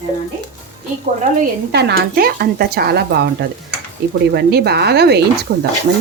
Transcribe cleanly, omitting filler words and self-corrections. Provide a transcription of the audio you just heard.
అండి. ఈ కొర్రలు ఎంత నానితే అంత చాలా బాగుంటుంది. ఇప్పుడు ఇవన్నీ బాగా వేయించుకుందాం.